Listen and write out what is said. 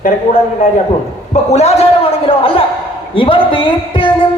തിരക്കൂടാനൊരു കാര്യം അതുണ്ട്. ഇപ്പൊ കുലാചാരമാണെങ്കിലോ അല്ല, ഇവർ വീട്ടിൽ നിന്ന്.